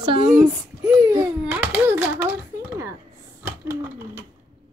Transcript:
Some. That blew the whole thing up.